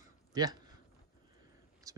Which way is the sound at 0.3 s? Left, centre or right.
Centre.